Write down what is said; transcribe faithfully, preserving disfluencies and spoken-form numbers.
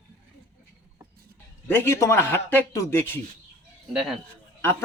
দেখি তোমার হাতটা একটু দেখি। দেখেন। আপনার।